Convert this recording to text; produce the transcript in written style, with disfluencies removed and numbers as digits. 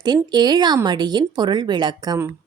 ஏழாம் அடியின் பொருள் விளக்கம்.